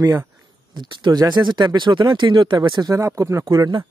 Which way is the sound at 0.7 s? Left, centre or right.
Right.